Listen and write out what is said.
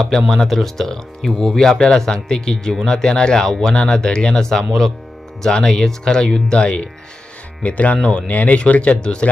आपल्या मनात रुजतं. ही ओवी आपल्याला सांगते की जीवनात येणाऱ्या आव्हानांना धैर्यानं सामोरं जाणं हेच खरं युद्ध आहे. मित्रांनो, ज्ञानेश्वरीच्या दुसऱ्या